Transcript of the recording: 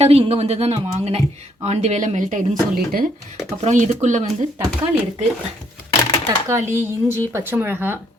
இங்கே வந்து தான் நான் வாங்கினேன், ஆன் the வேல மெல்ட் ஆகிடுன்னு சொல்லிட்டு. அப்புறம் இதுக்குள்ளே வந்து தக்காளி இருக்குது. தக்காளி, இஞ்சி, பச்சை மிளகா.